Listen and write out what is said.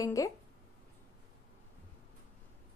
लेंगे।